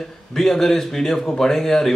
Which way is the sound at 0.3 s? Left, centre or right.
Centre.